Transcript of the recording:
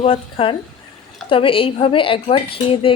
ভাত খান, তবে এইভাবে একবার খেয়ে।